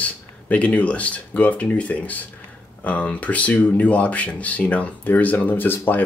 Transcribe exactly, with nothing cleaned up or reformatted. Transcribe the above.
Make a new list. Go after new things. Um, pursue new options. You know, there is an unlimited supply of